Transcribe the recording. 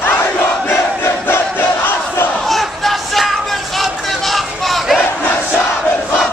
أيوه بنهتف ضد العسكر. إحنا الشعب الخط الأحمر. إحنا الشعب الخط.